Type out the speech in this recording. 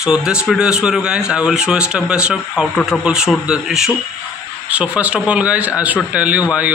So this video is for you guys. I will show step by step how to troubleshoot the issue. So first of all guys, I should tell you why